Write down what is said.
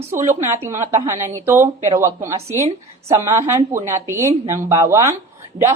Sulok ng ating mga tahanan nito, pero wag pong asin. Samahan po natin ng bawang,